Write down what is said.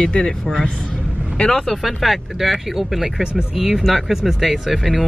They did it for us. And also, fun fact, they're actually open like Christmas Eve, not Christmas Day. So if anyone